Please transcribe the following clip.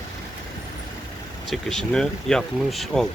Çıkışını yapmış olduk.